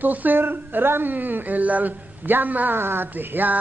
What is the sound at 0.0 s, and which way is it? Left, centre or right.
A woman's voice, right.